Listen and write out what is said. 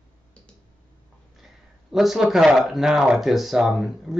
Let's look now at this